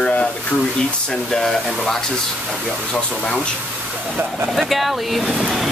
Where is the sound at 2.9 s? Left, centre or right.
Centre.